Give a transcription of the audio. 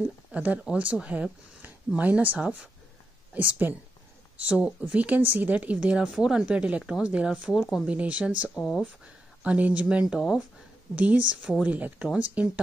Other also have minus half spin. So we can see that if there are four unpaired electrons, there are four combinations of arrangement of these four electrons in